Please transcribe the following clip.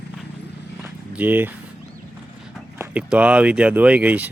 જે એક તો આ વિદ્યા દોવાઈ ગઈ છે.